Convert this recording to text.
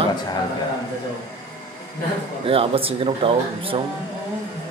Ia a·bachenggenok da·o bisong.